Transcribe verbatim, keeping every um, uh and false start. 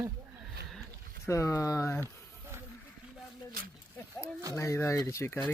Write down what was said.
So எல்லாம் இதாகிடுச்சு கறி.